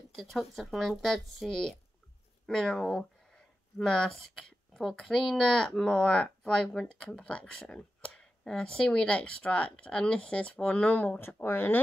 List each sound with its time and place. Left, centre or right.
0.1 s speech: centre; by 11.1 s left
11.1 s speech: left